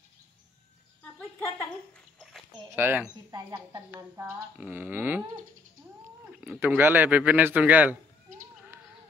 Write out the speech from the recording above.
Apa gateng? Sayang. Ditayang tenan to. Tunggal ya, pipine tunggal.